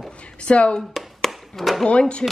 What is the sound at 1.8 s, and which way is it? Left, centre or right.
Speech, left.